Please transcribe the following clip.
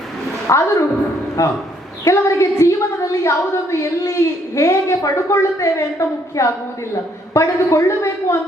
ಆದರೂ ಕೆಲವರಿಗೆ ಜೀವನದಲ್ಲಿ ಯಾವುದನ್ನು ಎಲ್ಲಿ ಹೇಗೆ ಪಡ್ಕೊಳ್ಳುತ್ತೇವೆ ಅಂತ ಮುಖ್ಯ ಆಗುವುದಿಲ್ಲ, ಪಡೆದುಕೊಳ್ಳಬೇಕು.